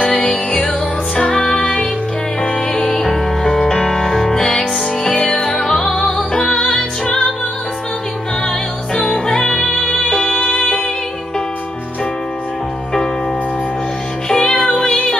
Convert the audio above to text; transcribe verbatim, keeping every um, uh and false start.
The Yuletide gay. Next year, all our troubles will be miles away. Here we